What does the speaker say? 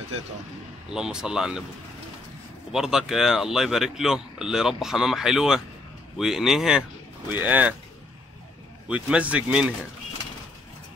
اللهم صل على النبي. وبرضك الله يبارك له اللي يربى حمامه حلوة ويقنيها ويتمزج منها.